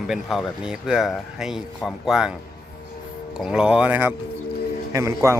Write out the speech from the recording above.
เป็นเพลาแบบนี้เพื่อให้ความกว้าง ของล้อนะครับ ให้มันกว้าง